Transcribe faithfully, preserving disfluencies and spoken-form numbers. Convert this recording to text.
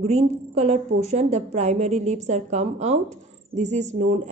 Green color portion, the primary leaves are come out. This is known.